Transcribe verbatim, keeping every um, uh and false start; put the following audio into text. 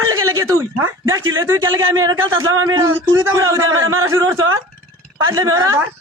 লেগে লেগে তুই হ্যাঁ? দেখছিলে তুই কেলে আমি এটা খেলতাছিলাম আমি তুই- তুই তো পুরা উদয় আমার মারা শুরু করছ পাইলে ওরা।